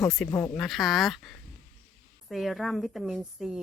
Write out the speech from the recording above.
66 นะคะ เซรั่มวิตามินซี